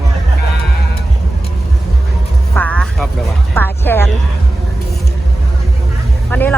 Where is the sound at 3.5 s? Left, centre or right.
Centre.